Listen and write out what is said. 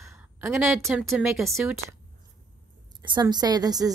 I'm going to attempt to make a suit. Some say this is